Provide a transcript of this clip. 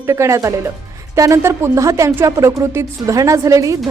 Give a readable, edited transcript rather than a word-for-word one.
करण्यात आलेलं. त्यानंतर पुन्हा त्यांच्या प्रकृतीत सुधारणा झालेली.